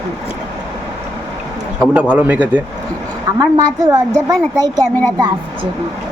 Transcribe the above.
সাবুটা ভালো মেখেছে। আমার মা তো লজ্জা পায় না, তাই ক্যামেরাতে আসছে না।